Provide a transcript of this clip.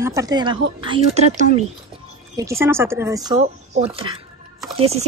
En la parte de abajo hay otra Tommy. Y aquí se nos atravesó otra.